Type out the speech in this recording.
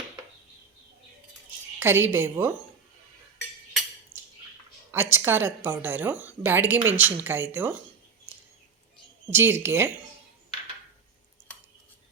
ಕರಿಬೇವು, ಅಚ್ಕಾರದ ಪೌಡರು, ಬ್ಯಾಡಗಿ ಮೆಣಸಿನ್ಕಾಯ್ದು, ಜೀರಿಗೆ.